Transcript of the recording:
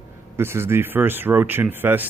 This is the first Rochin Fest.